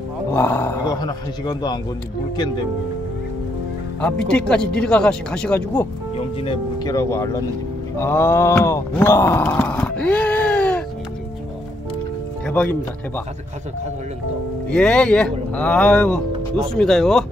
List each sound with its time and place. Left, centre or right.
0.3 s speech: centre
4.0 s speech: centre
5.8 s speech: centre
12.4 s speech: centre
14.7 s speech: centre